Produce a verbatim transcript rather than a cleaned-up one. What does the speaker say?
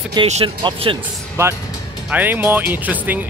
Options, but I think more interesting.